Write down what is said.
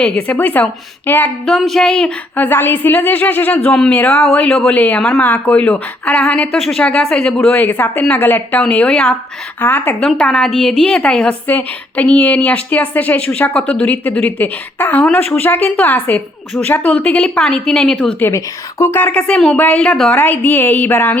গেছে বুঝছাও, একদম সেই জালি ছিল যে সে জম্মের হইলো বলে আমার মা কইলো। আর আহানে তো শসা গাছ ওই যে বুড়ো হয়ে গেছে, হাতের নাগাল একটাও নেই, ওই হাত একদম টানা দিয়ে দিয়ে তাই হচ্ছে তাই নিয়ে নিয়ে আসতে আসতে সেই শুষা কত দূরিতে দূরিতে। তা এখনও শুষা কিন্তু আছে, শুষা তুলতে গেলে পানিতে নেমে তুলতে হবে। কুকার কাছে মোবাইলটা ধরাই দিয়ে এইবার আমি।